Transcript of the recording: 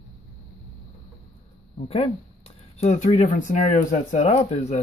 Okay, so the three different scenarios that set up is that